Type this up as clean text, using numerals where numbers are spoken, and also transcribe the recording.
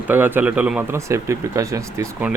కొత్తగా చల్లేటోళ్ళు మాత్రం safety precautions తీసుకోండి.